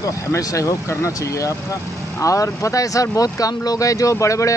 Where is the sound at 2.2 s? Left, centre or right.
Left.